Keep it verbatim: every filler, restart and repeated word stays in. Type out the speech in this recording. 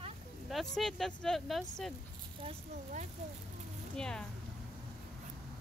That's it. That's the that's it. That's the rifle. Yeah.